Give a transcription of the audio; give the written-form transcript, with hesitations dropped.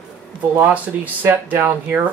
Velocity set down here.